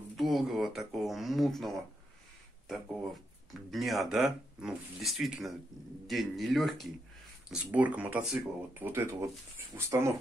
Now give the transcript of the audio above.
Долгого такого мутного такого дня, да, ну, действительно, день нелегкий, сборка мотоцикла, вот эта вот установка.